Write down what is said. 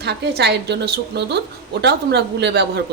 থাকে চায়ের জন্য শুকনো দুধ, ওটাও তোমরা গুলে ব্যবহার।